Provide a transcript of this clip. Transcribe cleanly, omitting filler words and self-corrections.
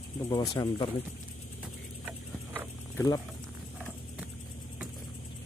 Untuk bawa senter nih. Gelap.